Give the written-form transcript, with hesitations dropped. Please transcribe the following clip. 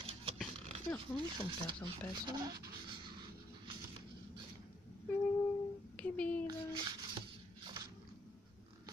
No, non mi sono persa un pezzo. Che bella!